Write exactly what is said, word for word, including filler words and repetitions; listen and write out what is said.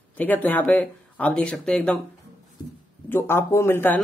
ठीक है। तो यहाँ पे आप देख सकते हैं एकदम जो आपको मिलता है ना।